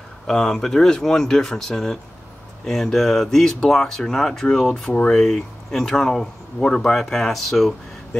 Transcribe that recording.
But there is one difference in it, and these blocks are not drilled for a internal water bypass, so they